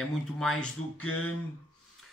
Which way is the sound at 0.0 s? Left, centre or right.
Centre.